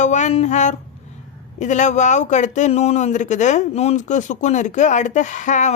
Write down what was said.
வன்ஹர். இதில் வாவுக்கு அடுத்து நூன் வந்திருக்குது. நூனுக்கு சுக்குன் இருக்குது. அடுத்து ஹ.